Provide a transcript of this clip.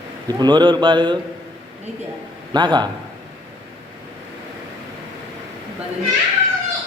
ఇప్పుడు నోరు ఎవరికి బాగాలేదు? నీకే. నాకా? భలే.